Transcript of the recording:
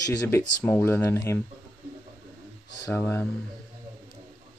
She's a bit smaller than him. So.